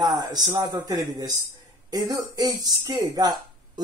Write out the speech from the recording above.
スマートテレビです。NHK が